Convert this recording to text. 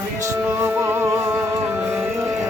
কৃষ্ণ বলে।